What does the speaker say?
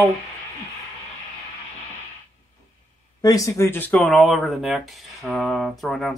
Basically just going all over the neck, throwing down